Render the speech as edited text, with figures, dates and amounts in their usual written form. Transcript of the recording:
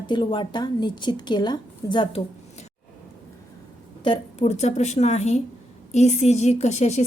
वाटा निश्चित केला जातो. तर पुढचा प्रश्न आहे, ECG कशाशी?